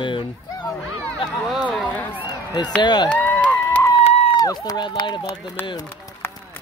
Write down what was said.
Moon. Whoa. Hey, Sarah, what's the red light above the moon?